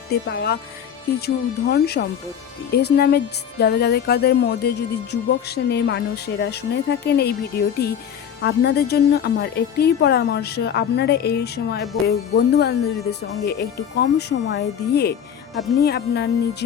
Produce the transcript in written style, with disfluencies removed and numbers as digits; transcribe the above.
পাওয়া কিছু ধন সম্পত্তি। এস নামের জাতক জাতিকাদের মধ্যে যদি যুবক শ্রেণীর মানুষেরা শুনে থাকেন এই ভিডিওটি, আপনাদের জন্য আমার একটিই পরামর্শ, আপনারা এই সময় বন্ধু বান্ধবীদের সঙ্গে একটু কম সময় দিয়ে আপনি আপনার নিজের।